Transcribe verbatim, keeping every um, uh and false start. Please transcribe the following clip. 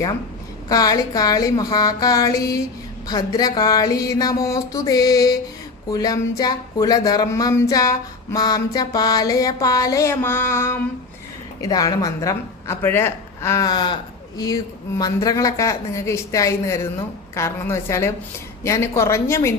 കാളി കാളി മഹാകാളി ഭദ്രകാളി നമോസ്തുതേ. കുലം ച കുലധർമ്മം ച മാം ച പാലയ പാലയ മാം. ഇതാണ് മന്ത്രം. അപ്പോൾ ഈ മന്ത്രങ്ങളൊക്കെ നിങ്ങൾക്ക് ഇഷ്ടമായി എന്ന് കരുതുന്നു. കാരണം എന്ന് വെച്ചാൽ ഞാൻ കുറഞ്ഞ മിനിറ്റ്.